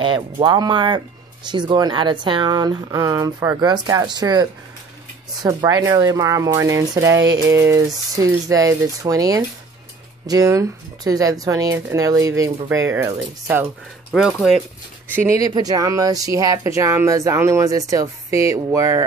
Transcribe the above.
At Walmart. She's going out of town for a Girl Scout trip. So bright and early tomorrow morning. Today is Tuesday the 20th, June, Tuesday the 20th, and they're leaving very early. So real quick, she needed pajamas. She had pajamas. The only ones that still fit were